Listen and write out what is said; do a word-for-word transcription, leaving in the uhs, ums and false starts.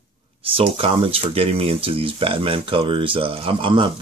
Soul Comics for getting me into these Batman covers. Uh, I'm, I'm not.